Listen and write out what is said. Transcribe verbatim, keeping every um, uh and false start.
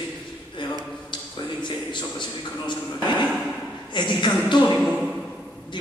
Quelli che insomma si riconoscono lì, e di cantori di